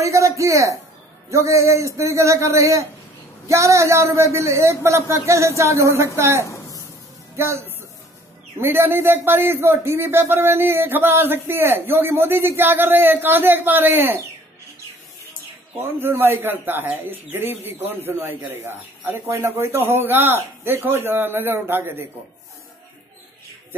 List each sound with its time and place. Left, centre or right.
0.0 s a sound: right
1.3 s a man's voice: right
15.8 s a man's voice: right